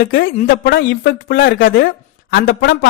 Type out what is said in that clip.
இந்த படம் இம்பாக்ட்ஃபுல்லா இருக்காது. அந்த படம்.